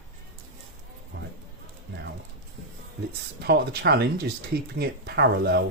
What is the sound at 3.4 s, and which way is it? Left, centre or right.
Speech, right.